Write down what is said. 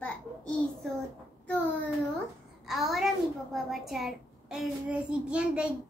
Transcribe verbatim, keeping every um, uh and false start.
Hizo todo. Ahora mi papá va a echar el recipiente.